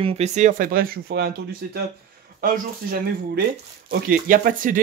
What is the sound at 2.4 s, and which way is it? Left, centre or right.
Speech, right.